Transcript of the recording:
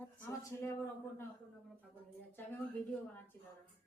আমার ছেলে আবার অপর্ণা অপর্ণা করে পাগল হয়ে যাচ্ছে। আমি আবার ভিডিও বানাচ্ছি, দাঁড়া।